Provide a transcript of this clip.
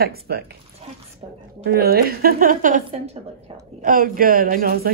Textbook. Textbook. I love Really? it. Even your placenta looked healthy. Oh, good. I know. I was like,